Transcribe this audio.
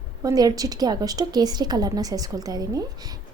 ಒಂದು 2 ಚಿಟಿಕೆ ಆಗೋಷ್ಟು ಕೇಸರಿ ಕಲರ್ನ ಸೇರಿಸ್ಕೊಳ್ತಾ ಇದ್ದೀನಿ.